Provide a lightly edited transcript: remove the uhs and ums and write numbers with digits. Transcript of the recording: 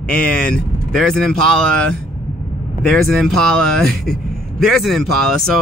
And there's an Impala, there's an Impala, there's an Impala. So